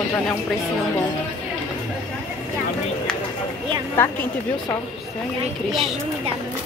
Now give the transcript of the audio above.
Encontra, né, um precinho bom. Tá quente, viu só? Sangue de Cristo.